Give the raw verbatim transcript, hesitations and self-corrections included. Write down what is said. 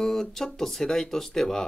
ちょっと世代としては。